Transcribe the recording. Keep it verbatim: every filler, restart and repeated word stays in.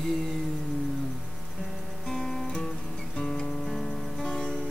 Him.